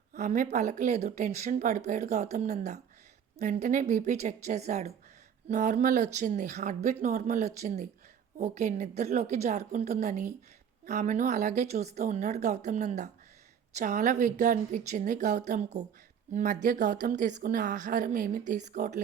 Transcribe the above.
ఆమె పలకలేదు. టెన్షన్ పడిపోయాడు గౌతమ్ నంద. వెంటనే బీపీ చెక్ చేశాడు. నార్మల్ వచ్చింది. Heart beat normal వచ్చింది. ఓకే, నిద్రలోకి జారుకుంటుందని ఆమెను అలాగే చూస్తూ ఉన్నాడు గౌతమ్ నంద. చాలా వీక్గా అనిపించింది గౌతమ్కు. మధ్య గౌతమ్ తీసుకునే ఆహారం ఏమీ తీసుకోవట్లేదు.